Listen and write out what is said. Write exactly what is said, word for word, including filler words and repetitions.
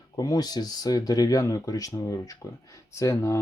Комусь з дерев'яною коричневою ручкою. Це на